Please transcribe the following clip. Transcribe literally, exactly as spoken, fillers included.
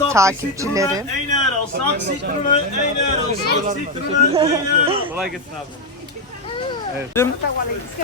Takipçilerim. Kolay gelsin abi. Evet.